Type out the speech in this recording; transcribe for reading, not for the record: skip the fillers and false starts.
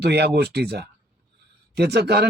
या गोष्टीचा. त्याचं कारण.